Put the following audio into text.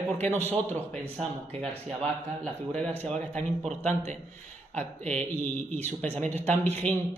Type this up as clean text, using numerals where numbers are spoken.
¿Por qué nosotros pensamos que García Bacca, la figura de García Bacca es tan importante y su pensamiento es tan vigente?